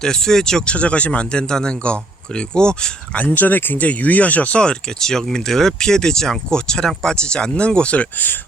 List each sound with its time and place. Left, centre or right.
0.0 s speech: centre; by 8.4 s left